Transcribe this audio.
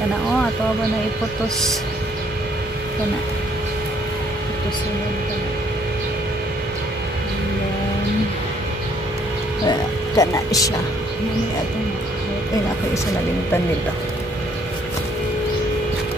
Kana oh, ato ba na iputos. Kana. Putos sunod kana. And then kana siya. Mani atong ay nako isa nalimtan nito.